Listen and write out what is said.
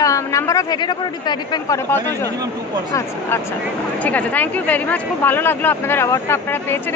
Number of হেডের উপরও depend করে কতজন। Minimum 2%। আচ্ছা, ঠিক আছে, thank you very much. খুব ভালো লাগলো আপনাদের অ্যাওয়ার্ডটা আপনারা পেয়েছেন।